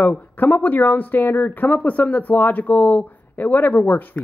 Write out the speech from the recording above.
So come up with your own standard, come up with something that's logical, whatever works for you.